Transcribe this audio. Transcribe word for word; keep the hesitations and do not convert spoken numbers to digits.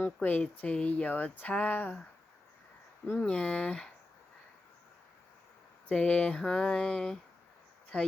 Quê chế yếu chao nhà chế hơi.